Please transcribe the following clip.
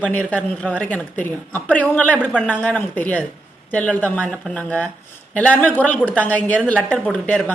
பண்ணியிருக்காருன்ற வரைக்கும் எனக்கு தெரியும். அப்புறம் இவங்கெல்லாம் எப்படி பண்ணாங்க நமக்கு தெரியாது. ஜெயலலிதா அம்மா என்ன பண்ணாங்க, எல்லாருமே குரல் கொடுத்தாங்க. இங்கேருந்து லெட்டர் போட்டுக்கிட்டே இருப்பாங்க.